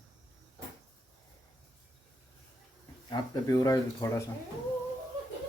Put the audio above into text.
आत्ता पिऊ राहिलो थोडासा.